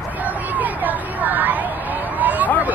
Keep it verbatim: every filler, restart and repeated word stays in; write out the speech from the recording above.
So we can W I N.